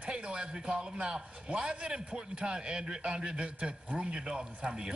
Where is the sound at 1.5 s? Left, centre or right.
Right.